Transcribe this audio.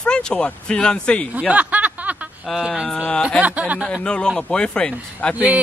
French or what? Fiancé, yeah. And no longer boyfriend. I think.